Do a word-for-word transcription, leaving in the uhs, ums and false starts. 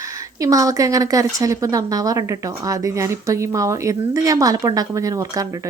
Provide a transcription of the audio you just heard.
ഈ മാവൊക്കെ എങ്ങനെയൊക്കെ അരച്ചാൽ ഇപ്പം നന്നാവാറുണ്ട് കേട്ടോ. ആദ്യം ഞാനിപ്പോൾ ഈ മാവ് എന്ത് ഞാൻ പാലപ്പം ഉണ്ടാക്കുമ്പോൾ ഞാൻ ഓർക്കാറുണ്ട് കേട്ടോ.